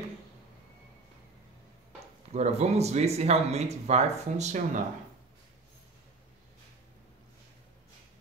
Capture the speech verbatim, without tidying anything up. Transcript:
Agora vamos ver se realmente vai funcionar.